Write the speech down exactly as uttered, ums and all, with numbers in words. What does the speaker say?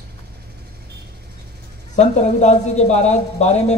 संत रविदास जी के बारे में।